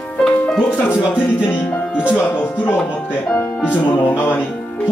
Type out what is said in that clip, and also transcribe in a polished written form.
僕たちは手に手にうちわと袋を持って、いつもの小川に。